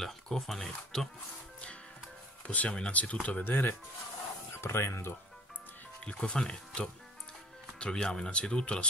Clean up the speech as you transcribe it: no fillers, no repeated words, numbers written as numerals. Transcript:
Cofanetto. Possiamo innanzitutto vedere, aprendo il cofanetto, troviamo innanzitutto la